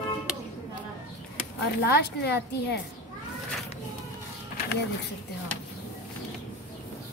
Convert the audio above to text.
और लास्ट में आती है, ये देख सकते हो आप।